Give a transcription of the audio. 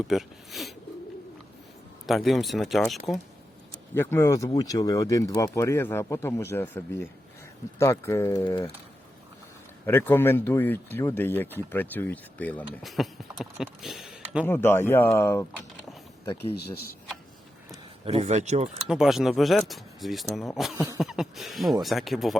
Супер. Так, дивимося натяжку. Як ми озвучили, один-два поріза, а потім уже собі так рекомендують люди, які працюють з пилами. Ну да, я такий же ж різачок. Ну, бажано без жертв, звісно, ну Ну, от. всяке буває.